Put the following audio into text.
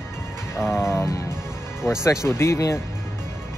Or a sexual deviant.